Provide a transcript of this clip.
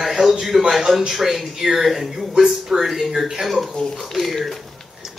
I held you to my untrained ear and you whispered in your chemical clear.